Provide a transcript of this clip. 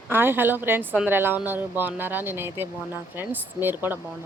Hi hello friends, అందరు ఎలా ఉన్నారు? బాగున్నారా? నేనైతే బాగున్నాను ఫ్రెండ్స్, మీరు కూడా బాగున్నారు.